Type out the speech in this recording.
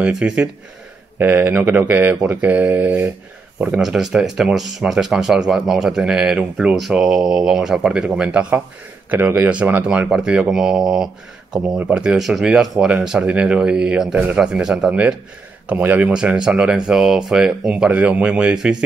Difícil. No creo que porque nosotros estemos más descansados vamos a tener un plus o vamos a partir con ventaja. Creo que ellos se van a tomar el partido como el partido de sus vidas, jugar en el Sardinero y ante el Racing de Santander. Como ya vimos en el San Lorenzo, fue un partido muy, muy difícil.